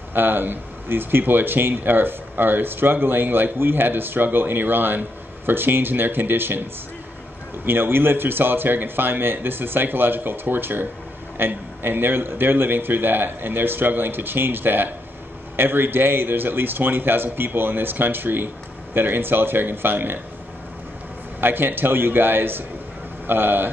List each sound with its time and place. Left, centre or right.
0.1 s speech: right
7.6 s speech: right
21.4 s speech: right